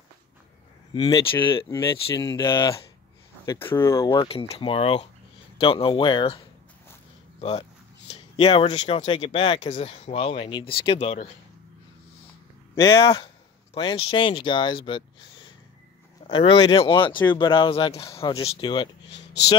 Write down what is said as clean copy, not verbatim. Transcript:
Mitch and the crew are working tomorrow. Don't know where, but yeah, we're just going to take it back because, well, they need the skid loader. Yeah, plans change, guys, but I really didn't want to, but I was like, I'll just do it. So.